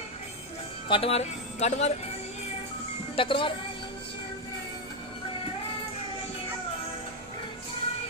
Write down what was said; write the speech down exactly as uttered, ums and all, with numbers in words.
Cut मार, cut मार, टक्कर मार।